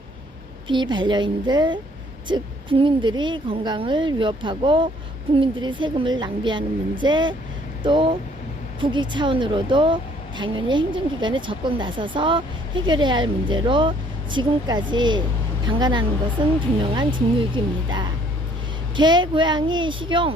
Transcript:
비반려인들, 즉 국민들이 건강을 위협하고 국민들이 세금을 낭비하는 문제, 또 국익 차원으로도 당연히 행정기관에 적극 나서서 해결해야 할 문제로 지금까지 방관하는 것은 분명한 직무유기입니다. 개, 고양이 식용.